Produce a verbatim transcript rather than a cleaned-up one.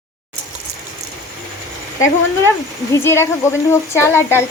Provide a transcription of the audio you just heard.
দেখো বন্ধুরা, ভিজিয়ে রাখা গোবিন্দভোগ চাল আর ডাল।